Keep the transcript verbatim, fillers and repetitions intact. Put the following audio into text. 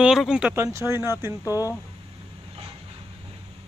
Siguro kung tatansyahin natin to,